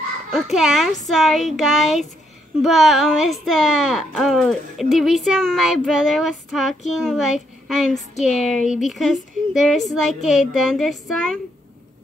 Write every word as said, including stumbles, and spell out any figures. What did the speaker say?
Okay, I'm sorry guys, but um, it's the oh the reason my brother was talking like I'm scary because there's like a thunderstorm.